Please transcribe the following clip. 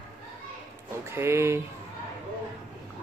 Okay.